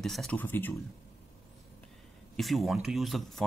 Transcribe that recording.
This as 250 joule. If you want to use the